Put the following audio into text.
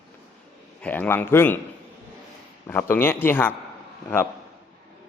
แผงรังผึ้ง นะครับ ตรงนี้ที่หักนะครับ